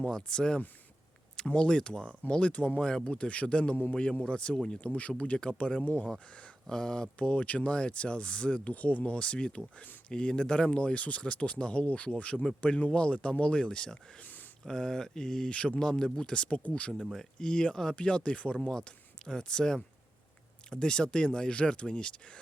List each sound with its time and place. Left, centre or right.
0.0 s speech: left
2.9 s speech: left
7.2 s speech: left
8.7 s speech: left
14.2 s a sound: left
14.6 s speech: centre
15.5 s speech: left
15.8 s speech: centre; by 16.9 s left
17.0 s speech: centre
17.4 s speech: left
17.9 s speech: left